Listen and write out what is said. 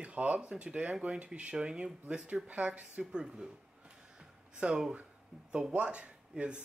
Hobbs, and today I'm going to be showing you Blisterpak Super Glue. So the what is